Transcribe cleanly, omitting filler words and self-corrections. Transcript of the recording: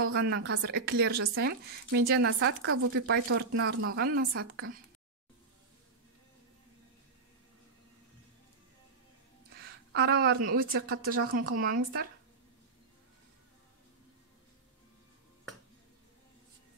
Қалғаннан қазір эклер жасаймын. Менде насадка Вупи Пай тортына арналған насадка. Араларын өте қатты жақын қылмаңыздар.